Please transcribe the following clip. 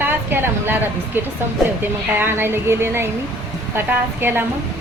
कटाळाच केला म्हणलं आता बिस्किट संपले होते, मग काय आणायला गेले नाही मी, कटाळाच केला मग.